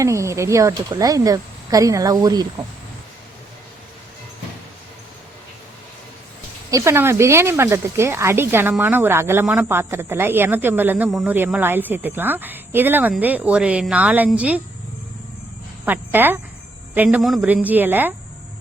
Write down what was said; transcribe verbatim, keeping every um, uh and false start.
Biryani ready ஆகிறதுக்குள்ளே இந்த கறி நல்லா ஊறி இருக்கும். இப்போ நம்ம பிரியாணி பண்ணுறதுக்கு அடி கனமான ஒரு அகலமான பாத்திரத்தில் இரநூத்தி ஐம்பதுலேருந்து முந்நூறு எம்எல் ஆயில் சேர்த்துக்கலாம். இதில் வந்து ஒரு நாலஞ்சு பட்டை, ரெண்டு மூணு பிரிஞ்சி இலை.